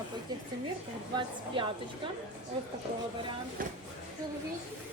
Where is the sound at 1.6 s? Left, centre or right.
Centre.